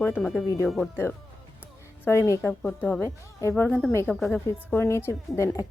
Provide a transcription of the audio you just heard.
করে তোমাকে ভিডিও করতে, সরি, মেকআপ করতে হবে। এরপর কিন্তু মেকআপটাকে ফিক্স করে নিয়েছি। দেন।